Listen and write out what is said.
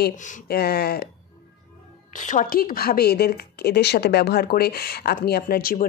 সঠিকভাবে এদের সাথে ব্যবহার করে আপনি আপনার জীবন।